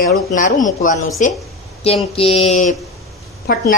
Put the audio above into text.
હળુકનારું મૂકવાનું છે, કેમ કે ફટના.